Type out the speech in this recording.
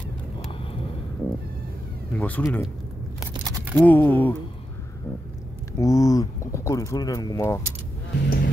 뭔가 소리네. 오, 꾹꾹거리는 소리 내는구만.